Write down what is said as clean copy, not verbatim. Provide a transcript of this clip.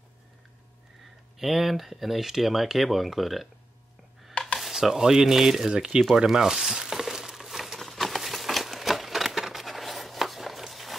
And an HDMI cable included. So all you need is a keyboard and mouse.